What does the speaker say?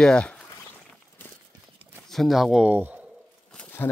예, 선녀하고.